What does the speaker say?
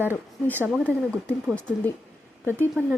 మీ శ్రమకు తగిన గుర్తింపు వస్తుంది. ప్రతి పనిలో.